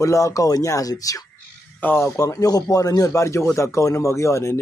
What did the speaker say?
Kole account nyasi psiu. Akwong nyokobwone nyor Baricho okot account nemokiyone.